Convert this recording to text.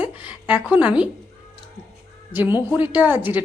এখন আমি যে মহুরিটা আর জিরে।